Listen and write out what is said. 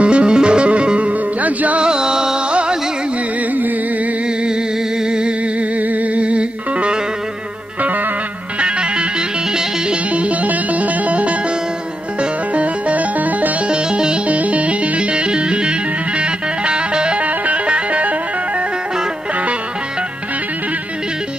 Genç Ali.